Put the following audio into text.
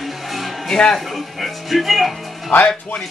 He has to. Let's keep it up. I have 20.